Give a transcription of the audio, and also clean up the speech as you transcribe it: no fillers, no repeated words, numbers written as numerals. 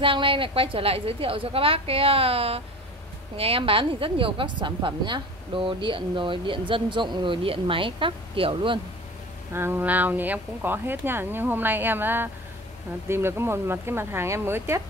Giang nay lại quay trở lại giới thiệu cho các bác cái nhà em bán thì rất nhiều các sản phẩm nhá, đồ điện rồi điện dân dụng rồi điện máy các kiểu luôn. Hàng nào nhà em cũng có hết nha. Nhưng hôm nay em đã tìm được cái mặt hàng em mới test.